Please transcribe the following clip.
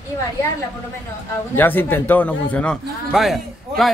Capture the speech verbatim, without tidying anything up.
Y variarla, por lo menos. A una Ya se intentó, no funcionó. Vaya, vaya.